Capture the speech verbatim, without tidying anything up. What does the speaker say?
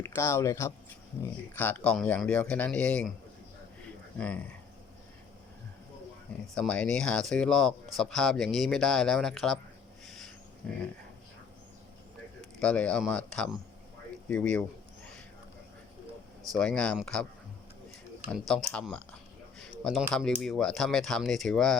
เก้า เลยครับ นี่ขาดกล่องอย่างเดียวแค่นั้นเอง สมัยนี้หาซื้อลอกสภาพอย่างนี้ไม่ได้แล้วนะครับ ก็เลยเอามาทำ รีวิว สวยงามครับ มันต้องทำอ่ะ มันต้องทำรีวิวอ่ะ ถ้าไม่ทำนี่ถือว่า